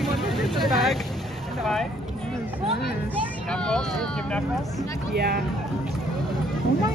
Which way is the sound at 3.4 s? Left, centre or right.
Centre.